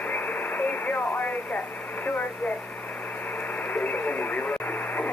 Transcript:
K0RHS, QRZ. KC0.